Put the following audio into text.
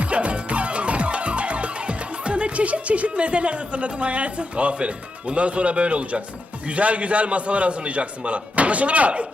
Sana çeşit çeşit mezeler hazırladım hayatım. Aferin. Bundan sonra böyle olacaksın. Güzel güzel masalar hazırlayacaksın bana. Anlaşıldı mı?